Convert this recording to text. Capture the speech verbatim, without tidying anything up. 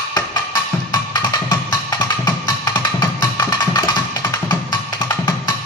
(no speech)